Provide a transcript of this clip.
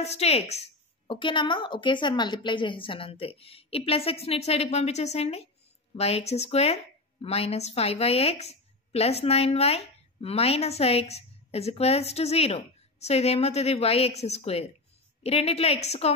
To X. ఓకేనమ్మా, ఒకేసారి multiply చేసేసాను అంతే. ఈ ప్లస్ ఎక్స్ ఇటు సైడ్కి పంపించేసేయండి. Y x square minus 5 y x plus 9 y minus x is equals to 0. So ఇదేమవుతుంది? Y X square. ఈ రెండిట్లో ఎక్స్.